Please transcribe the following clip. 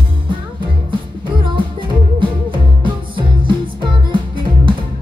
I miss the good old days, those just funny.